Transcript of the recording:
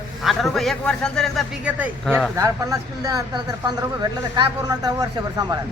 18 रुपये एक वर्षांतर एकदा पीक येत. एक झाड 50 किलो देणार, त्याला जर 15 रुपये भेटलं तर काय पुरणार त्या वर्षभर सांभाळायला?